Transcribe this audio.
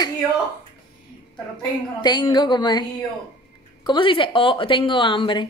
Io. Pero tengo. No. Tengo como es. Io. ¿Cómo se dice? Oh, tengo hambre.